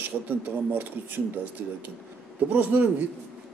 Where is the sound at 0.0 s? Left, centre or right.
Right.